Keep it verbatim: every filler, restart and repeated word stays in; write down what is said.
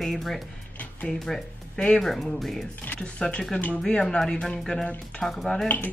Favorite, favorite, favorite movies. Just such a good movie. I'm not even gonna talk about it.